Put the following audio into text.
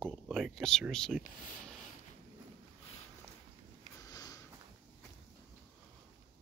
Like, seriously?